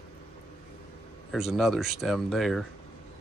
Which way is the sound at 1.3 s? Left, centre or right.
Centre.